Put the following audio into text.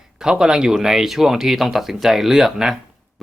เขากำลังอยู่ในช่วงที่ต้องตัดสินใจเลือกนะ